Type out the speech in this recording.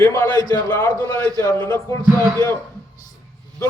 भीमाला विचारलं, अर्जुनाला विचारलं, नकुल सहदेव.